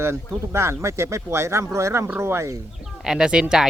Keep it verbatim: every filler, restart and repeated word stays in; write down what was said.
ญทุกๆด้านไม่เจ็บไม่ป่วยร่ำรวยร่ำรวย แอนเดอร์ซินจ่าย